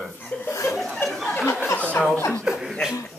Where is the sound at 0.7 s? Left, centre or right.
Centre.